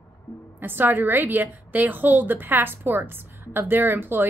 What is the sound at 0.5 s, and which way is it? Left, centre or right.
A woman's voice, right.